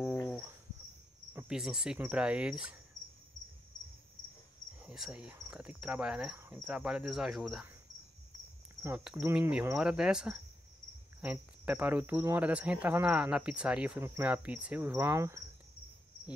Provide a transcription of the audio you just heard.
Um pisinho sequinho pra eles. Isso aí, o cara tem que trabalhar, né? Quem trabalha, Deus ajuda. Pronto, domingo mesmo, uma hora dessa, a gente preparou tudo, uma hora dessa a gente tava na pizzaria, foi comer uma pizza, eu, o João.